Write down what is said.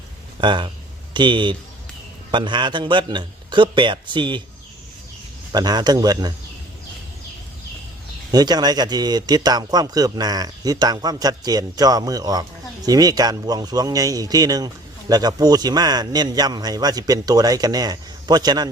ที่ปัญหาทั้งเบิดน่ะคือ 84 ปัญหาทั้งเบิดน่ะ หรือจังไรก็ที่ติดตามความคืบหน้าติดตามความชัดเจนจ้อมือออกสิมีการบวงสรวงใหญ่อีกที่หนึ่งแล้วก็ปูสิมาเน้นย้ำให้ว่าสิเป็นตัวใดกันแน่ เพราะฉะนั้น